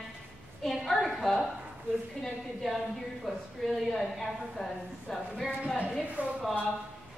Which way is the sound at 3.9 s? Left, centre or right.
Centre.